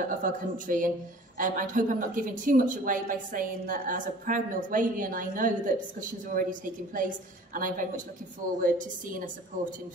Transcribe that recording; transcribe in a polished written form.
Of our country. And I hope I'm not giving too much away by saying that as a proud North Walian, I know that discussions are already taking place, and I'm very much looking forward to seeing and supporting.